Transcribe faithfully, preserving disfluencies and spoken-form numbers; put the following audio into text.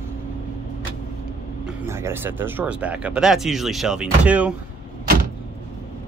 I gotta set those drawers back up, but that's usually shelving too.